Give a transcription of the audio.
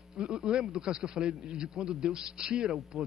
Lembra do caso que eu falei de quando Deus tira o poder?